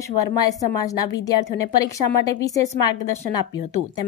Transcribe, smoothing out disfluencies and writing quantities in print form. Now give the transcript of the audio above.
વર્માએ સમાજના વિદ્યાર્થીઓને પરીક્ષા માટે વિશેષ માર્ગદર્શન આપ્યું હતું.